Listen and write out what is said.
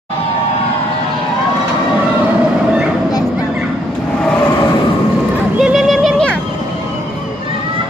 Ya está. Mira, mira, mira, mira.